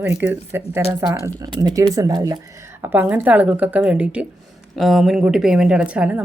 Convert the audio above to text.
എനിക്ക് തരാൻ മെറ്റീരിയൽസ് ഉണ്ടാവില്ല. അപ്പോൾ അങ്ങനത്തെ ആളുകൾക്കൊക്കെ വേണ്ടിയിട്ട് മുൻകൂട്ടി പേയ്മെൻറ്റ് അടച്ചാൽ.